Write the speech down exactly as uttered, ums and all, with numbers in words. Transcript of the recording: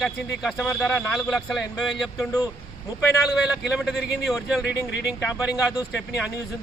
వచ్చింది. కస్టమర్ ధర నాలుగు లక్షల ఎనభై వేలు చెప్తుండు. ముప్పై నాలుగు వేల కిలోమీటర్ తిరిగింది. Original reading, reading tampering కాదు. స్టెప్ని అన్యూజ్ ఉంది.